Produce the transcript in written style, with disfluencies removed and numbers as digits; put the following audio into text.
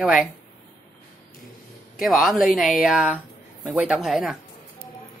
Các bạn, cái vỏ âm ly này mình quay tổng thể nè.